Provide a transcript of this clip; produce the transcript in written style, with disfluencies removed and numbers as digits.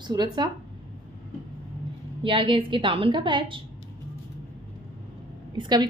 खूबसूरत सा। ये आ गया इसके दामन का पैच, इसका भी।